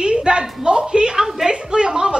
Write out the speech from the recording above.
That low-key, I'm basically a mama.